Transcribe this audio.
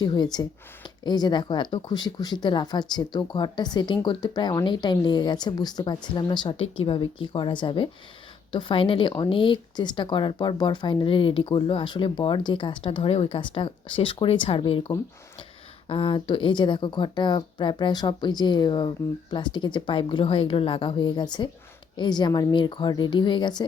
হয়েছে। এই যে দেখো এত খুশি খুশিতে লাফাচ্ছে। তো ঘরটা সেটিং করতে প্রায় অনেক টাইম লেগে গেছে, বুঝতে পারছিলাম না সঠিক কীভাবে কি করা যাবে। তো ফাইনালি অনেক চেষ্টা করার পর বর ফাইনালি রেডি করলো। আসলে বর যে কাজটা ধরে ওই কাজটা শেষ করেই ছাড়বে এরকম। তো এই যে দেখো ঘরটা প্রায় প্রায় সব ওই যে প্লাস্টিকের যে পাইপগুলো হয় এগুলো লাগা হয়ে গেছে। এই যে আমার মেয়ের ঘর রেডি হয়ে গেছে।